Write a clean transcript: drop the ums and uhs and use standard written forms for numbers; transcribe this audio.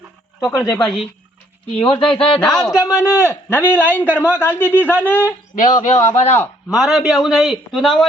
તો કણ જઈ પાછી? પિયોર જાય છે એ તો. ના જ ગમે ને, નવી લાઈન ઘરમાં ઘાલી દીધી છે ને. બેહો બેહો, આ બાજુ આવો. મારે બે આવું નહીં, તું ના હોય.